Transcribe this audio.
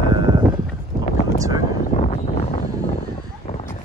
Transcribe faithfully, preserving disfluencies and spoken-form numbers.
Uh, popular too.